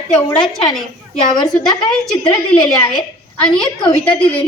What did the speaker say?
तेवढाच छान आहे. यावर सुद्धा काही चित्र दिलेले आहेत आणि एक कविता दिलेली.